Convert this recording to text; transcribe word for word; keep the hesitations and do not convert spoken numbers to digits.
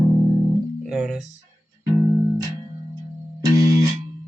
Зараз.